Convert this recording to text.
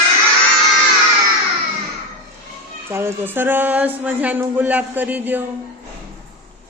ચાલો, તો સરસ મજાનું ગુલાબ કરી દો.